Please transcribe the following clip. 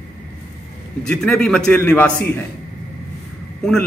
जितने भी मचेल निवासी हैं उन